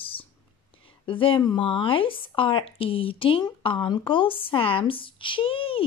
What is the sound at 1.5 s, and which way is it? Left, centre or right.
A woman's voice, centre.